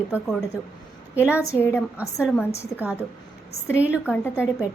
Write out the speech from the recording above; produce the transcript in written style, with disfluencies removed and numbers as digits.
ఇవ్వకూడదు. ఇలా చేయడం అస్సలు మంచిది కాదు. స్త్రీలు కంటతడి.